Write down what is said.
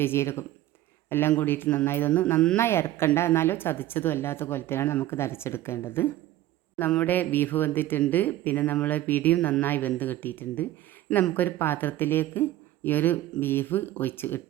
ജീരകം എല്ലാം കൂടിയിട്ട് നന്നായി ഇതൊന്ന് നന്നായി അരക്കണ്ട, എന്നാലും ചതച്ചതും അല്ലാത്ത കോലത്തിലാണ് നമുക്കിത് അരച്ചെടുക്കേണ്ടത്. നമ്മുടെ ബീഫ് വെന്തിട്ടുണ്ട്. പിന്നെ നമ്മൾ പിടിയും നന്നായി വെന്ത് കിട്ടിയിട്ടുണ്ട്. നമുക്കൊരു പാത്രത്തിലേക്ക് ഈ ഒരു ബീഫ് ഒഴിച്ച്.